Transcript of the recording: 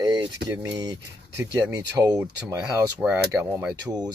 to get me towed to my house where I got all my tools.